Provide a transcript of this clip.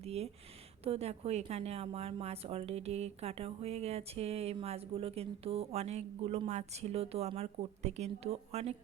দিয়ে। তো দেখো এখানে আমার মাছ অলরেডি কাটা হয়ে গেছে। এই মাছগুলো কিন্তু অনেকগুলো মাছ ছিল, তো আমার করতে কিন্তু অনেক।